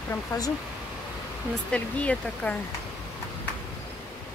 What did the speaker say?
Прям хожу, ностальгия такая.